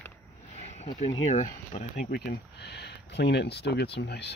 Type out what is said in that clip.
Up in here, but I think we can clean it and still get some nice.